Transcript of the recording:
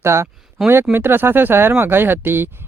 હતા. હું એક મિત્ર સાથે શહેરમાં ગઈ હતી.